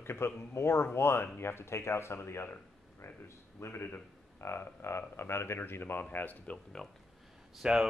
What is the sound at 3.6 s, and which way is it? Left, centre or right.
Speech, left.